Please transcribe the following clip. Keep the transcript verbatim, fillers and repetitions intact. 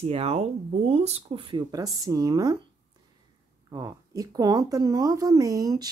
Busco o fio pra cima, ó, e conta novamente.